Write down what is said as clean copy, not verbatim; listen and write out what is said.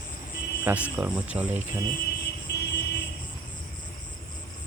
কাজকর্ম চলে এখানে।